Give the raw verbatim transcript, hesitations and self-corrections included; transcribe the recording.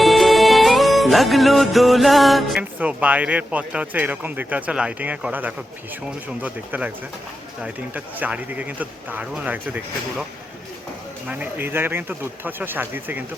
লাগলো দোলা। সো বাইরের পথটা হচ্ছে এরকম দেখতে পাচ্ছ, লাইটিং এ করা। দেখো ভীষণ সুন্দর দেখতে লাগছে লাইটিংটা, চারিদিকে কিন্তু দারুণ লাগছে দেখতে পুরো। মানে এই জায়গাটা কিন্তু দুর্ধর্ষ সাজিয়েছে কিন্তু।